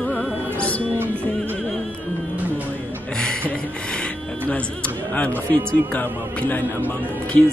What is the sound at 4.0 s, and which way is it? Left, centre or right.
Music, centre.